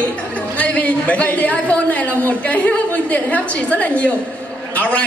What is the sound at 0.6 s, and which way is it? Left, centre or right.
A man's voice, left.